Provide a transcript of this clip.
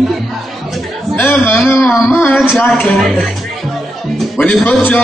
Never know how much I care. When you put your